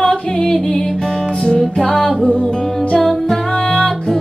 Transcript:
時に使うんじゃなく。